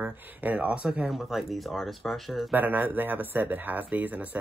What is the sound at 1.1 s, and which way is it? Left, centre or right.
Speech, centre.